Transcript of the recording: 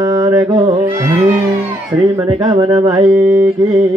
को श्री मनकामना माई की।